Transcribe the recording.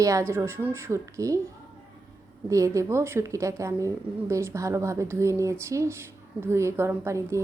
পেঁয়াজ, রসুন, শুটকি দিয়ে দেব। শুটকিটাকে আমি বেশ ভালোভাবে ধুয়ে নিয়েছি, ধুয়ে গরম পানি দিয়ে।